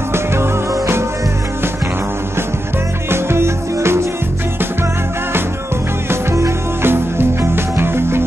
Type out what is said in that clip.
(no speech)